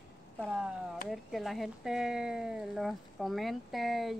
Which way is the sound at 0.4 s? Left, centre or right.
Centre.